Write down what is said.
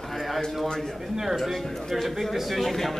I have no idea. Isn't there a big, there's a big decision coming.